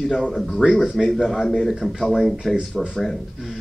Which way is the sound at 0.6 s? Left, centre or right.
Centre.